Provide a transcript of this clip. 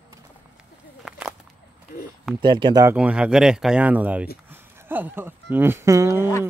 Usted el que andaba con esa gresca ya no, David.